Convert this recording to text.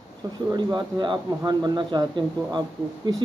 सबसे बड़ी बात है, आप महान बनना चाहते हैं तो आपको किसी।